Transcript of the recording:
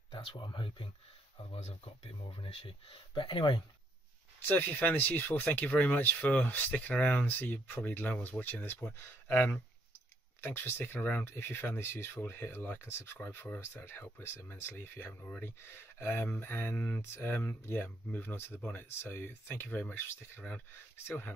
That's what I'm hoping. Otherwise I've got a bit more of an issue. But anyway, so if you found this useful, thank you very much for sticking around. So you probably no one's watching at this point. Thanks for sticking around. If you found this useful, hit a like and subscribe for us. That would help us immensely if you haven't already. Yeah, moving on to the bonnet. So thank you very much for sticking around. Still have.